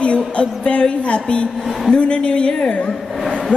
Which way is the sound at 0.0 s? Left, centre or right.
Left.